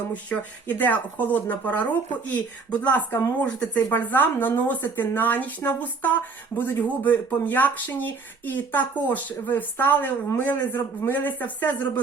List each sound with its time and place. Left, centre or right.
0.1 s speech: centre